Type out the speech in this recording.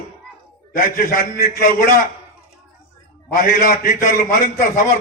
దయచేసి అన్నిట్లో కూడా మహిళా టీచర్లు మరింత సమర్థ.